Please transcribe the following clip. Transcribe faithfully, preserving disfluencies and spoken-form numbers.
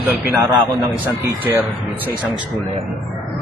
Idol, pinara ako ng isang teacher dito sa isang school. Ayan.